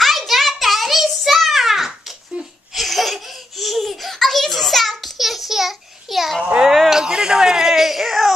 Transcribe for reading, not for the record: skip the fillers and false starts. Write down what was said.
I got Daddy's sock. Oh, here's a sock. Here, here, here. Ew, get it away. Ew.